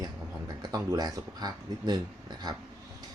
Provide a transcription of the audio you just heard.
อย่างพร้อมๆกันก็ต้องดูแลสุขภาพนิดนึงนะครับ